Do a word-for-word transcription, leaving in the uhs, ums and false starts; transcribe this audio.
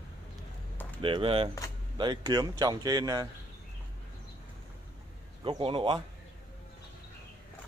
Để về đây kiếm trồng trên gốc gỗ nũa.